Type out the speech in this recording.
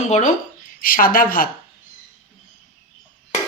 গরম সাদা ভাত।